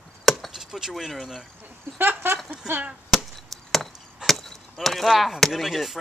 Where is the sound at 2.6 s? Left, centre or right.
Centre.